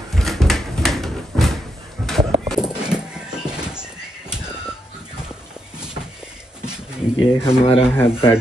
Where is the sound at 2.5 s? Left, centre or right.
Centre.